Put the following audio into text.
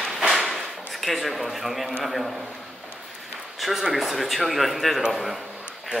스케줄과 병행하며 출석 일수를 채우기가 힘들더라고요.